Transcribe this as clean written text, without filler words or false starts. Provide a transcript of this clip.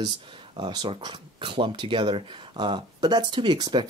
Sort of clumped together, but that's to be expected.